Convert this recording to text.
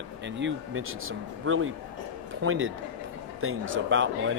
And you mentioned some really pointed things about millennials.